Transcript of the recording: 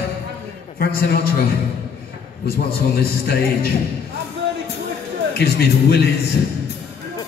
Frank Sinatra was once on this stage. Gives me the willies.